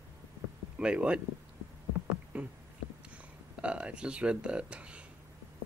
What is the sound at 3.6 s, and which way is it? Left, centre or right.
Speech, centre.